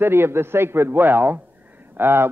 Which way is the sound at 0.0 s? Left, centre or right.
Right.